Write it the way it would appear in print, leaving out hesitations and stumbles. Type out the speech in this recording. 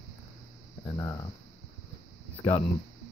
And he's gotten